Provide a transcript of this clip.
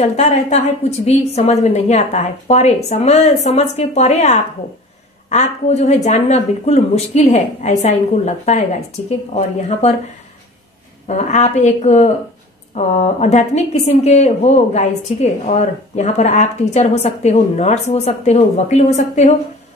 चलता रहता है, कुछ भी समझ में नहीं आता है, परे समझ के परे आप हो, आपको जो है जानना बिल्कुल मुश्किल है, ऐसा इनको लगता है गाइस, ठीक है। और यहाँ पर आप एक आध्यात्मिक किस्म के हो गाइस, ठीक है। और यहाँ पर आप टीचर हो सकते हो, नर्स हो सकते हो, वकील हो सकते हो।